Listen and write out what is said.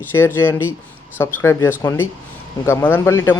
Share చేయండి, subscribe చేసుకోండి. ఇంకా మదనపల్లి.